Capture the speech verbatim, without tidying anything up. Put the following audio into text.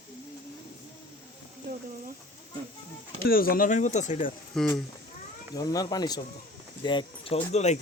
ঝর্ণার পানি পড়তেছে এটা। হুম। ঝর্ণার পানি শব্দ দেখ, শব্দ।